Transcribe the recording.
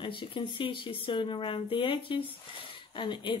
As you can see, she's sewn around the edges, and it